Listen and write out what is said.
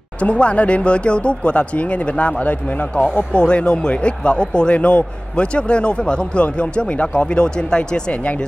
Chào mừng các bạn đã đến với kênh YouTube của tạp chí Nghe Nhìn Việt Nam. Ở đây thì mình đang có Oppo Reno 10X và Oppo Reno. Với chiếc Reno phiên bản thông thường thì hôm trước mình đã có video trên tay chia sẻ nhanh đến.